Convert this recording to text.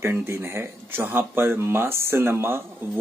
दिन है जहां पर मास सिनेमा।